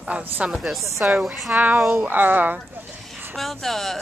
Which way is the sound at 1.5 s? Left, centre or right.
Right.